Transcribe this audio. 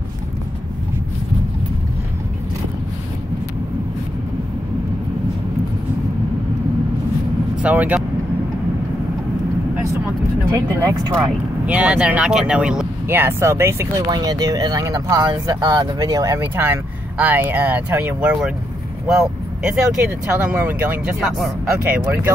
So we're going. I just don't want them to know where you live. Take the next right. Yeah, they're not gonna know we live. Yeah, so basically what I'm gonna do is I'm gonna pause the video every time I tell you where we're... Well, is it okay to tell them where we're going? Just not where... Okay, we're going.